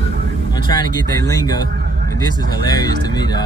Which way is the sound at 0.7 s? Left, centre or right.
Centre.